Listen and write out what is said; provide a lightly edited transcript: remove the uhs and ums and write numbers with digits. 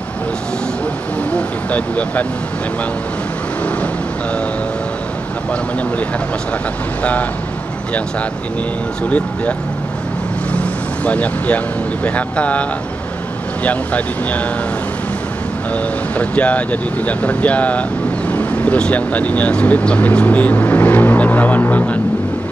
Terus kita juga kan memang melihat masyarakat kita yang saat ini sulit ya, banyak yang di PHK, yang tadinya kerja jadi tidak kerja, terus yang tadinya sulit makin sulit dan rawan pangan.